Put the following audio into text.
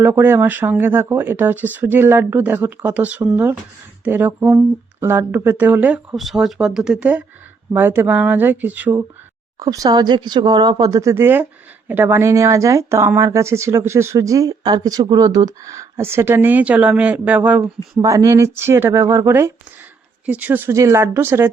Follow করে আমার সঙ্গে থাকো। এটা হচ্ছে সুজির লাড্ডু, দেখো কত সুন্দর। তো এরকম লাড্ডু পেতে হলে খুব সহজ পদ্ধতিতে বাড়িতে বানানো যায়। কিছু খুব সহজে কিছু ঘরোয়া পদ্ধতি দিয়ে এটা বানিয়ে নেওয়া যায়। তো আমার কাছে ছিল কিছু সুজি আর কিছু গুঁড়ো দুধ, আর সেটা নিয়ে চলো আমি ব্যবহার বানিয়ে নিচ্ছি। এটা ব্যবহার করে কিছু সুজির লাড্ডু সেটা।